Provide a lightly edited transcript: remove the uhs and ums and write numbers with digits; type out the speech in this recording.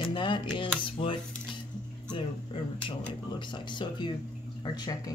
And that is what the original label looks like. So if you are checking.